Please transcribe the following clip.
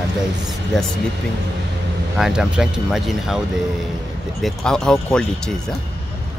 Guys, they are sleeping, and I'm trying to imagine how cold it is. Huh?